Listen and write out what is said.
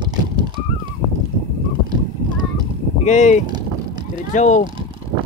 Sige, diretso.